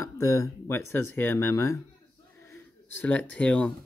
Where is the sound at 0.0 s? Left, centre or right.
Centre.